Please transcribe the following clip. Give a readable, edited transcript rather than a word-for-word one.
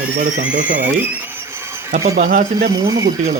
ഒരുപാട് സന്തോഷമായി. അപ്പോൾ ബഹാസിന്റെ 3 കുട്ടികൾ.